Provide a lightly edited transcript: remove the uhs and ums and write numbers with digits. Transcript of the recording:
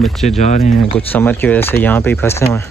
बच्चे जा रहे हैं, कुछ समर की वजह से यहाँ पे ही फंसे हुए हैं।